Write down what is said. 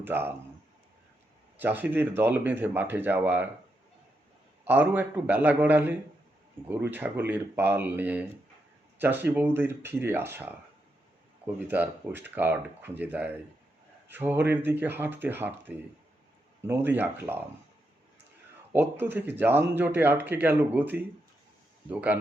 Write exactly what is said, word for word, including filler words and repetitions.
টান, চাষিদের দল বেঁধে মাঠে যাওয়া, আরও একটু বেলা গড়ালে গরু ছাগলের পাল নিয়ে চাষি বউদের ফিরে আসা। কবিতার পোস্টকার্ড খুঁজে দেয় শহরের দিকে হাঁটতে হাঁটতে। নদী আঁকলাম। অত্যধিক যানজটে আটকে গেল গতি। দোকান।